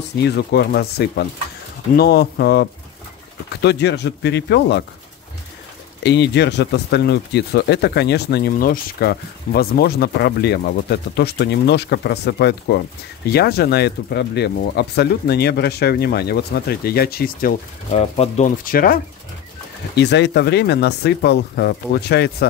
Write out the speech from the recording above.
Снизу корм рассыпан. Но кто держит перепелок и не держит остальную птицу, это, конечно, немножечко, возможно, проблема. Вот это то, что немножко просыпает корм. Я же на эту проблему абсолютно не обращаю внимания. Вот смотрите, я чистил поддон вчера, и за это время насыпал, получается,